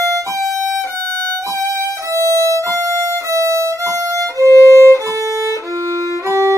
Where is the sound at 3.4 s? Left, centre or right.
Right.